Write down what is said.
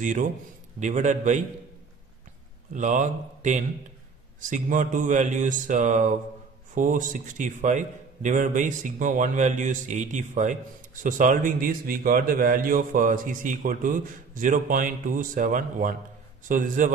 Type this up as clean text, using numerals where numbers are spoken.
0 divided by log 10 sigma 2 value is 465 divided by sigma 1 value is 85. So solving this, we got the value of Cc equal to 0.271. So this is the